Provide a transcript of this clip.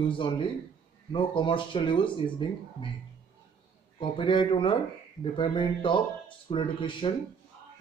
Use only, no commercial use is being made. Copyright owner, Department of School Education.